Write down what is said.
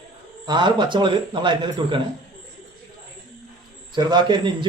6 പച്ചമുളക് നമ്മൾ അരിഞ്ഞത് ഇട്ട് കൊടുക്കുകയാണ്. ചെറുതാക്കി അരിഞ്ഞ ഇഞ്ചി.